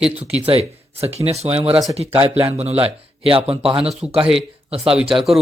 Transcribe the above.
हे चुकीचं आहे. सखीने स्वयंवरासाठी काय प्लॅन बनवलाय हे आपण पाहणं चूक आहे असा विचार करून.